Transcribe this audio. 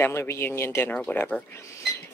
Family reunion dinner, whatever.